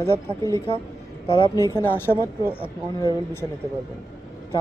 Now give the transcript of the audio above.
থাকে লেখা, তাহলে আপনি এখানে আসা মাত্র আপনি on arrival visa নিতে পারবেন।